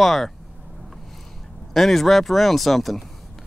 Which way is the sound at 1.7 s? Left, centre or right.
Centre.